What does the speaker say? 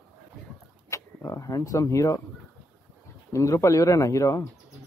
Handsome hero. ನಿಮ್ಮ ಗ್ರೂಪಲ್ಲಿ ಇವರೇನಾ hero?